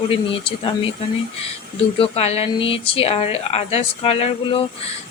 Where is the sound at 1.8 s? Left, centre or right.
Left.